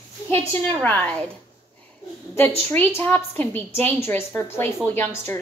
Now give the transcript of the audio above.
Hitchin' a ride. The treetops can be dangerous for playful youngsters.